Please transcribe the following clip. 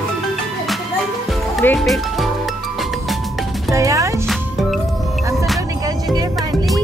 Wait wait Prayash, हम सब लोग निकल चुके हैं फाइनली।